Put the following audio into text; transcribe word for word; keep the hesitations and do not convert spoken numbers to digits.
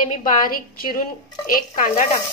मी बारीक चिरून एक कांदा टाकते.